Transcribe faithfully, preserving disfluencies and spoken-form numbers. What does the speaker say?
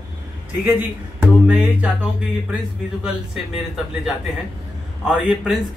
ठीक है जी। तो मैं यही चाहता हूँ कि ये प्रिंस म्यूजिकल से मेरे तबले जाते हैं और ये प्रिंस।